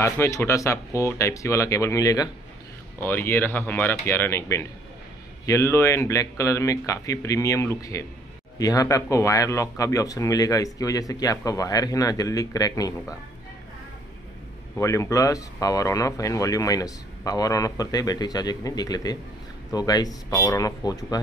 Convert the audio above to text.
साथ में छोटा सा आपको टाइप सी वाला केबल मिलेगा। और ये रहा हमारा प्यारा neckband, yellow and black colour में काफ़ी प्रीमियम लुक है। यहाँ पे आपको वायर लॉक का भी ऑप्शन मिलेगा, इसकी वजह से कि आपका वायर है ना जल्दी क्रैक नहीं होगा। Volume plus, power on off and volume minus. Power on off करते हैं, बैटरी चार्ज नहीं देख लेते हैं। तो guys power on off हो चुका है।